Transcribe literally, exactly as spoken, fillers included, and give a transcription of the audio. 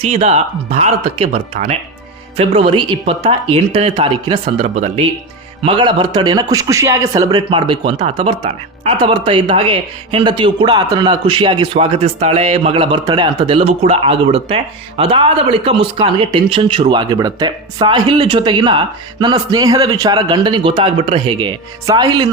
ಸೀದಾ ಭಾರತಕ್ಕೆ ಬರ್ತಾನೆ. ಫೆಬ್ರವರಿ ಇಪ್ಪತ್ತ ಎಂಟನೇ ತಾರೀಕಿನ ಸಂದರ್ಭದಲ್ಲಿ ಮಗಳ ಬರ್ತಡೇನ ಖುಷಿ ಖುಷಿಯಾಗಿ ಸೆಲೆಬ್ರೇಟ್ ಮಾಡಬೇಕು ಅಂತ ಆತ ಬರ್ತಾನೆ. ಆತ ಬರ್ತಾ ಇದ್ದ ಹಾಗೆ ಹೆಂಡತಿಯು ಕೂಡ ಆತನನ್ನ ಖುಷಿಯಾಗಿ ಸ್ವಾಗತಿಸ್ತಾಳೆ. ಮಗಳ ಬರ್ತಡೆ ಅಂಥದ್ದೆಲ್ಲವೂ ಕೂಡ ಆಗಿಬಿಡುತ್ತೆ. ಅದಾದ ಬಳಿಕ ಮುಸ್ಕಾನ್ಗೆ ಟೆನ್ಷನ್ ಶುರುವಾಗಿಬಿಡುತ್ತೆ. ಸಾಹಿಲ್ ಜೊತೆಗಿನ ನನ್ನ ಸ್ನೇಹದ ವಿಚಾರ ಗಂಡನಿಗೆ ಗೊತ್ತಾಗ್ಬಿಟ್ರೆ ಹೇಗೆ? ಸಾಹಿಲ್.